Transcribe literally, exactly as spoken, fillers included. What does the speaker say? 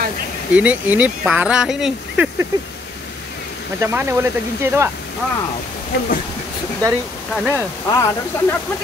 Ini ini parah ini. Macam mana boleh tergelincir tu, Pak? Ah, dari sana. Ah, dari sana.